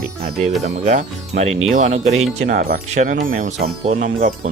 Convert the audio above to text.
అదే విధముగా మరి నీవు అనుగ్రహించిన రక్షణను మేము సంపూర్ణంగా